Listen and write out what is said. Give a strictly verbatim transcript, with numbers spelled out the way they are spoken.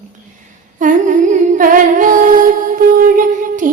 Ambalappuzha.